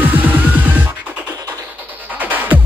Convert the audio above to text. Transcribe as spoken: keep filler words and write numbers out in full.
(no speech)